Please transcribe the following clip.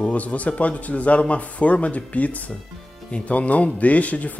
Você pode utilizar uma forma de pizza, então não deixe de